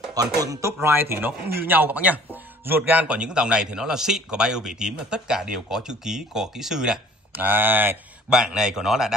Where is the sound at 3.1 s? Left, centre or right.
Centre.